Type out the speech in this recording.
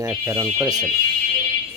প্রেরণ করেছেন।